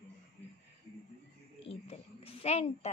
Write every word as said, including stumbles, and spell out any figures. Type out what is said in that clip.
ഇതിൽ സെൻറ്റർ.